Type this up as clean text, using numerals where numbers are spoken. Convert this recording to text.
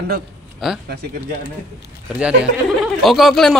Hah? Kasih kerjaannya. Kerjaan ya. Oh, kalau kalian mau.